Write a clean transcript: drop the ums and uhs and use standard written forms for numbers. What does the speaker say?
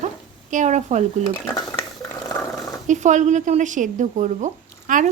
কেওড়া ফলগুলোকে। এই ফলগুলোকে আমরা সেদ্ধ করব। আরও।